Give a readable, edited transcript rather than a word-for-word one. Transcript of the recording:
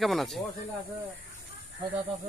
কেমন আছে? বয়স হলে আছে 6 দাঁত আছে।